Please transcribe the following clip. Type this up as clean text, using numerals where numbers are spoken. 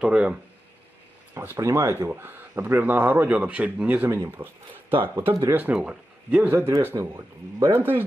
Которые воспринимают его. Например, на огороде он вообще незаменим просто. Так, вот это древесный уголь. Где взять древесный уголь? Варианты есть.